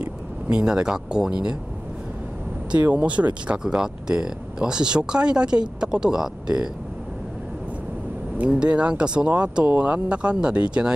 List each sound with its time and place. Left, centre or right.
0.5 s speech: centre
2.7 s speech: right
3.5 s speech: centre
8.5 s speech: centre